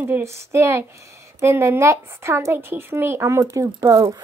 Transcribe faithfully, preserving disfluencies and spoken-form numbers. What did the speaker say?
Do the steering. Then the next time they teach me, I'm gonna do both.